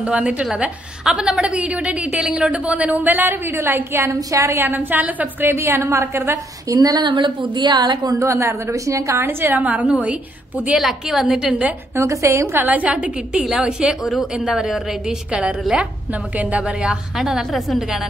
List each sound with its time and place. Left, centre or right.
0.0 s a woman's voice: centre
2.0 s a woman's voice: centre
5.5 s a woman's voice: right
6.7 s speech: right
7.5 s a woman's voice: right
8.1 s a woman's voice: right
10.8 s a woman's voice: centre
11.9 s a woman's voice: right
12.5 s a woman's voice: right
13.4 s a woman's voice: centre